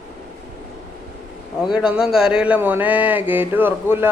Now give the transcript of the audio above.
നോക്കിയിട്ടൊന്നും കാര്യമില്ല മോനെ, ഗേറ്റ് തുറക്കൂല.